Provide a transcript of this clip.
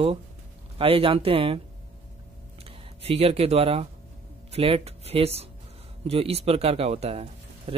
तो आइए जानते हैं फिगर के द्वारा फ्लैट फेस जो इस प्रकार का होता है।